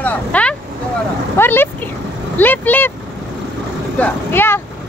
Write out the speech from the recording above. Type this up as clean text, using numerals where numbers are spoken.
ஒரு lift lift lift. யா.